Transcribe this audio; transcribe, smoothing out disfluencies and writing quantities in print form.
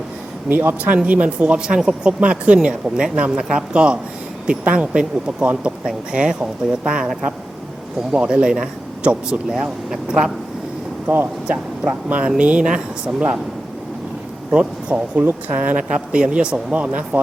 มีออปชันที่มัน full option ครบๆ มากขึ้นเนี่ยผมแนะนำนะครับ ก็ติดตั้งเป็นอุปกรณ์ตกแต่งแท้ของ Toyota นะครับ ผมบอกได้เลยนะ จบสุดแล้วนะครับ ก็จะประมาณนี้นะสำหรับ รถของคุณลูกค้านะครับ เตรียมที่จะส่งมอบนะ